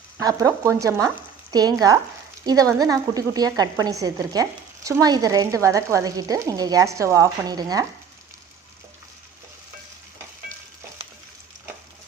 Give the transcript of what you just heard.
அப்புறம் கொஞ்சமாக தேங்காய், இதை வந்து நான் குட்டி குட்டியாக கட் பண்ணி சேர்த்துருக்கேன். சும்மா இதை ரெண்டு வதக்கு வதக்கிட்டு நீங்கள் gas stove off பண்ணிவிடுங்க.